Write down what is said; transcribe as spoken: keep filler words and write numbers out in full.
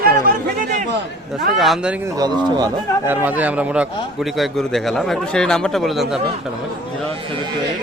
দর্শক, আমদানি কিন্তু যথেষ্ট ভালো। এর মাঝে আমরা মোটা গুড়ি কয়েক গরু দেখালাম। একটু সেই নাম্বারটা বলে দেন তো আপনার, সালাম ভাই। Zero seven two eight.